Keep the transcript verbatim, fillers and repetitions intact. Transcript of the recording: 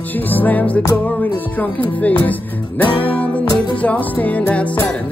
She slams the door in his drunken face. Now the neighbors all stand outside.